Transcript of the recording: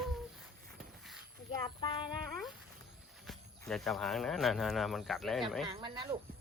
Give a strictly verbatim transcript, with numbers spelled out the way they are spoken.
อย่าไปนะ อย่าจับหางนะน่ะน่ะมันกัดแล้วเห็นไหม จับหางมันนะลูก